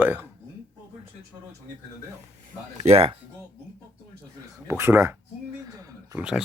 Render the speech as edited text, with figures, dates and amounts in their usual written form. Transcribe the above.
거예요. 문법을 최초로 정립했는데요. 야, 복순아, 좀 살.